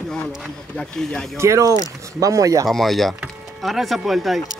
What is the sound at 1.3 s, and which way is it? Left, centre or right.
Speech, right.